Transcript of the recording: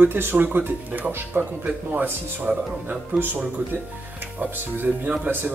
Sur le côté, d'accord? Je ne suis pas complètement assis sur la balle, on est un peu sur le côté. Hop, si vous avez bien placé.